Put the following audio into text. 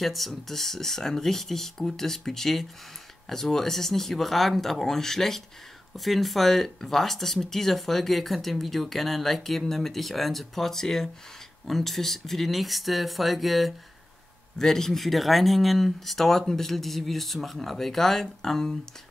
Jetzt und das ist ein richtig gutes Budget. Also es ist nicht überragend, aber auch nicht schlecht. Auf jeden Fall war es das mit dieser Folge. Ihr könnt dem Video gerne ein Like geben, damit ich euren Support sehe. Und für die nächste Folge werde ich mich wieder reinhängen. Es dauert ein bisschen, diese Videos zu machen, aber egal. Am